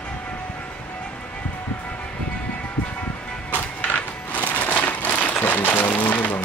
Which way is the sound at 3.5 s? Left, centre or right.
Left.